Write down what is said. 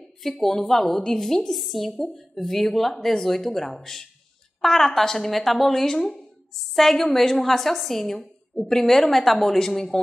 Ficou no valor de 25,18 graus. Para a taxa de metabolismo, segue o mesmo raciocínio. O primeiro metabolismo